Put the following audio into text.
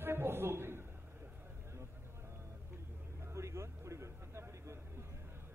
Fait pour sauter. Polygone, polygone, un polygone.